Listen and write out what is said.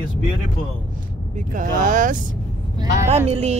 Is beautiful. Because family.